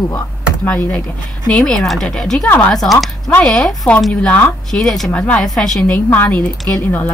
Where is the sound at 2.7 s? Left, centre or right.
Centre.